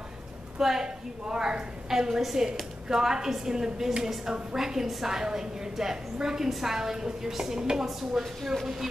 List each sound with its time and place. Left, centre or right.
0.6 s a woman's voice: centre
0.8 s a woman's voice: centre